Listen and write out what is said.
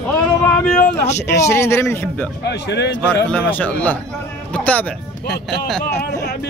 400 الحبة. 20 درهم الحبة. 20. تبارك الله ما شاء الله. بالطابع. بالطابع. 400.